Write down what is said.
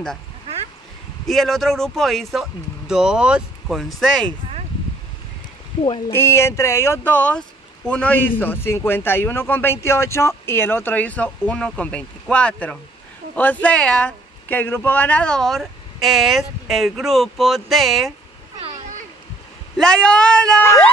Y el otro grupo hizo 2,6. Y entre ellos dos, uno hizo 51,28 y el otro hizo 1,24. O sea, que el grupo ganador es el grupo de la Joana.